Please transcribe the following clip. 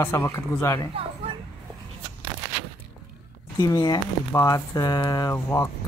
सा वक्त गुजारें। में है बात वॉक।